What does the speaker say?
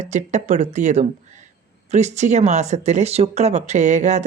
ചിട്ടപ്പെടുത്തിയതും വൃശ്ചിക മാസത്തിലെ ശുക്ലപക്ഷ.